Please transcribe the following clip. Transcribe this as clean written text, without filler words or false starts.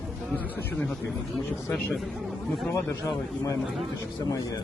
Ну, звісно, що негативно, тому що, по-перше, ми права держава і маємо розуміти, що все має.